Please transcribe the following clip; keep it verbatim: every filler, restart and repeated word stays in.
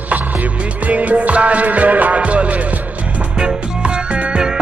Everything slide down a gully.